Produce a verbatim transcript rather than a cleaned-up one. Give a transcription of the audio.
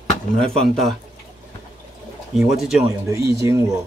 我们来放大，因为我这种用著液晶有无？